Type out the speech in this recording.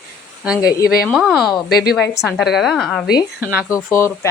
ఇంకా ఇవేమో baby wipes అంటారు కదా, అవి నాకు 4.